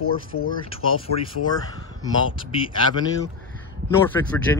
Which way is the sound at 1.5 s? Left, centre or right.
Centre.